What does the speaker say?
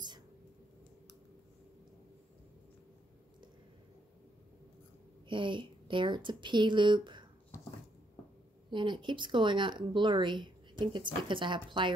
Okay, there it's a P loop. And it keeps going up blurry. I think it's because I have pliers.